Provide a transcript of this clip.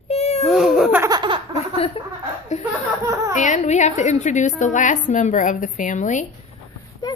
And we have to introduce the last member of the family.